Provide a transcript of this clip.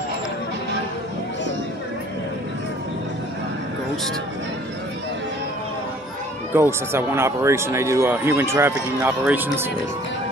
Ghost. Ghost, that's that one operation. They do human trafficking operations.